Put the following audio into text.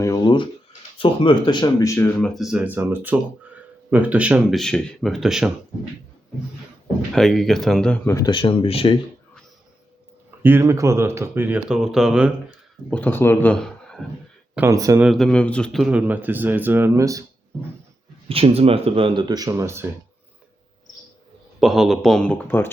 Olur. Çox möhtəşəm bir şey, hörmətli izləyicilərimiz. Çox möhtəşəm bir şey, möhtəşəm. Həqiqətən də möhtəşəm bir şey. 20 kvadratlıq bir yataq otağı. Otaqlarda kondisioner də mövcuddur, hörmətli izləyicilərimiz. İkinci mərtəbənin də döşəməsi bahalı bambuk parket.